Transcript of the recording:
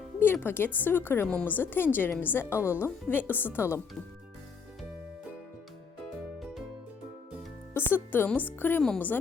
Bir paket sıvı kremamızı tenceremize alalım ve ısıtalım. Isıttığımız kremamıza